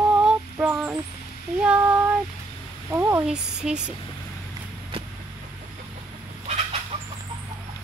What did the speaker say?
Front yard. Oh, he's.